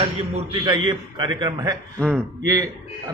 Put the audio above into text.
की मूर्ति का ये कार्यक्रम है। ये।